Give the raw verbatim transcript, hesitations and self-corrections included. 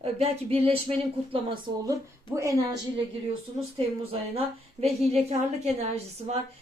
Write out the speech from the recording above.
Belki birleşmenin kutlaması olur. Bu enerjiyle giriyorsunuz Temmuz ayına ve hilekarlık enerjisi var.